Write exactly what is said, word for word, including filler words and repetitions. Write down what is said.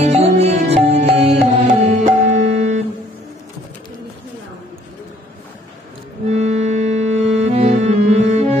যদি চলে আয়।